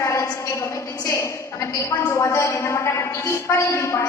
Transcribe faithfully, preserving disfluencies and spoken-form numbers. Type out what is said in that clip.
છે કે ગમે તે છે, તમે કંઈ પણ જોવા જાય એના માટે આપણે ટિકિટ ખરીદવી પડે.